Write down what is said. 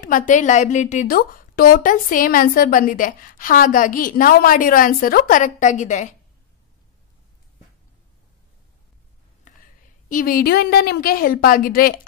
ಮತ್ತೆ ಲಯಬಿಲಿಟಿದು total same answer ಬಂದಿದೆ. ಹಾಗಾಗಿ ನಾವು ಮಾಡಿರೋ ಆನ್ಸರು ಕರೆಕ್ಟ್ ಆಗಿದೆ. ಈ ವಿಡಿಯೋಯಿಂದ ನಿಮಗೆ ಹೆಲ್ಪ್ ಆಗಿದ್ರೆ